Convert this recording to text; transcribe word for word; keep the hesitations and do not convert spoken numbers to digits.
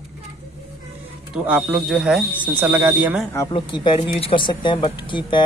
तो आप लोग जो है सेंसर लगा दिया मैं, आप लोग कीपैड भी यूज कर सकते हैं, बट कीपैड।